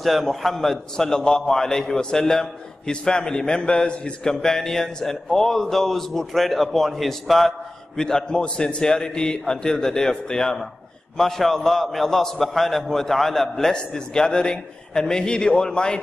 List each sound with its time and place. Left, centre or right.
0.0 s a man's voice: centre